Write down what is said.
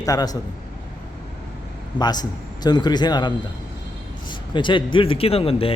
따라서는 맛은 저는 그렇게 생각합니다. 그냥 제가 늘 느끼던 건데.